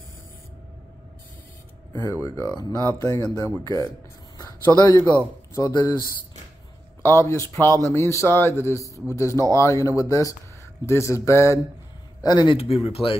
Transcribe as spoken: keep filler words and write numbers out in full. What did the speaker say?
Here we go. Nothing, and then we get. So there you go. So there is obvious problem inside. There is, there's no arguing with this. This is bad, and it needs to be replaced.